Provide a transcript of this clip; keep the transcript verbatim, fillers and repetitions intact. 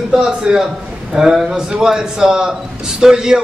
Презентация э, называется сто евро.